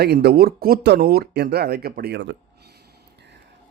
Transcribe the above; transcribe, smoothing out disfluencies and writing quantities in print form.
இந்த ஊர் கூத்தனூர் என்று அழைக்கப்படுகிறது.